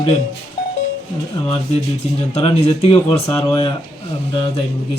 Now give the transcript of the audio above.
Student আমার যে দুই তিনজন, তারা নিজের থেকেও কর, স্যার হয় আমরা যাইমু কি।